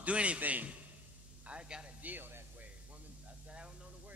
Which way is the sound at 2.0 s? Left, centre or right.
Right.